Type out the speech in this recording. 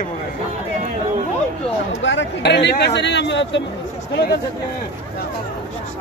Guarda che अरे नहीं, पैसे नहीं, हम तुम।